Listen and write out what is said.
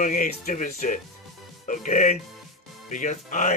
Any stupid shit, okay? Because I